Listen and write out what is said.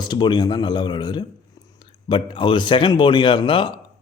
First பவுலிங்காக இருந்தால் நல்லா விளையாடுவார். But our second பவுலிங்காக இருந்தால்.